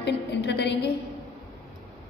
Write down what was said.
Pin enter करेंगे।